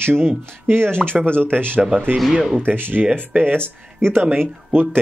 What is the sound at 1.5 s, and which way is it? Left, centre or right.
Speech, right.